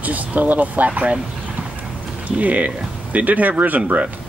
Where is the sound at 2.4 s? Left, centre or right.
Right.